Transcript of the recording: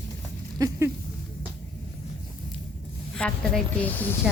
Doctor అయితే పిలిచారు.